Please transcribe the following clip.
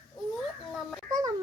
ഇനി നമ്മൾ.